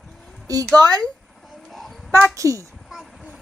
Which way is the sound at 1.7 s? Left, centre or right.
Centre.